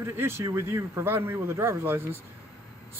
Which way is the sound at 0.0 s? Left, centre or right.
Right.